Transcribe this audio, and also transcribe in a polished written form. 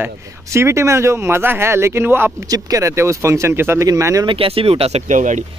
CVT में जो मज़ा है, लेकिन वो आप चिपके रहते हो उस फंक्शन के साथ, लेकिन मैनुअल में कैसे भी उठा सकते हो गाड़ी।